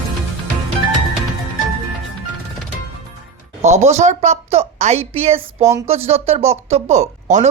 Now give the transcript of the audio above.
অবসরপ্রাপ্ত আইপিএস পঙ্কজ দত্তের বক্তব্য।